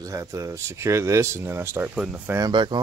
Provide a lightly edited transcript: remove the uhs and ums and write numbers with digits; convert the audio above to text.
Just have to secure this, and then I start putting the fan back on.